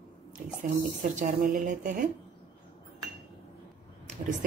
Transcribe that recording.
तो इसे हम मिक्सर जार में ले लेते हैं और इसे।